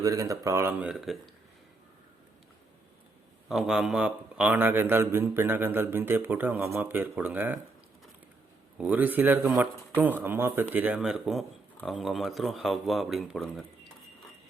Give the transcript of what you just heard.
பேருக்கு இந்த ப்ராப்ளம் இருக்குது. அவங்க அம்மா ஆணாக இருந்தால் பின், பெண்ணாக இருந்தால் பின்தே போட்டு அவங்க அம்மா பேர் போடுங்க. ஒரு சிலருக்கு மட்டும் அம்மா பேர் தெரியாமல் இருக்கும், அவங்க மாத்திரம் ஹவ்வா அப்படின்னு போடுங்க.